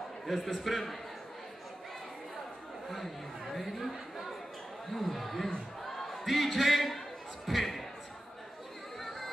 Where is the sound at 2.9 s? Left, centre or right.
Centre.